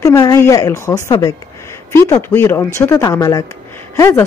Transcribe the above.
الاجتماعية الخاصة بك في تطوير أنشطة عملك. هذا.